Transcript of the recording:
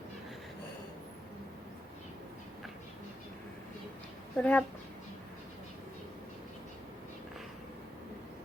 ดูนะครับ